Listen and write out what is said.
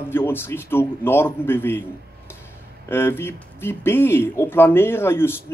Wir uns Richtung Norden bewegen. Vi B och planerar just.